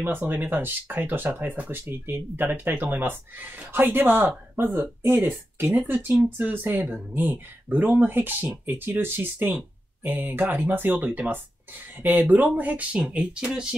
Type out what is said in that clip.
ますので、皆さんしっかりとした対策していっていただきたいと思います。はい。では、まず A です。解熱鎮痛成分に、ブロムヘキシン、エチルシステインがありますよと言ってます。ブロムヘキシン、エチルシ